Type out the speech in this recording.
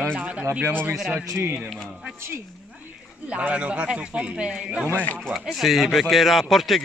L'abbiamo visto al cinema. Al cinema. L'hanno fatto qui. Com'è? Sì, perché era a porte.